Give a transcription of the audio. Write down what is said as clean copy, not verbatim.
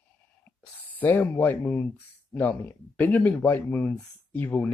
Sam Whitemoon's, no, I mean, Benjamin Whitemoon's evil